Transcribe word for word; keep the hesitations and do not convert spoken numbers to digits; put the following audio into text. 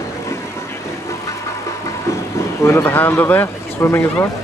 With another handler there, swimming as well.